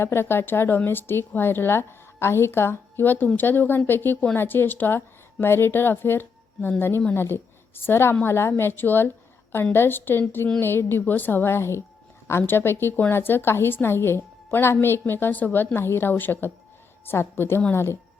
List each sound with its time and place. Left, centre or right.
0.0 s a woman's voice: left